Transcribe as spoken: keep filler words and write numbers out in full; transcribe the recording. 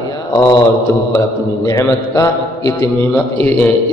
और तुम पर अपनी नेमत का इत्मीनान।